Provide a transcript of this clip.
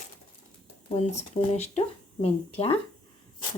1 ಸ್ಪೂನಷ್ಟು ಮೆಂತ್ಯ.